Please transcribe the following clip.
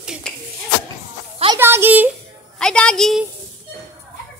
Hi, doggy. Hi, doggy.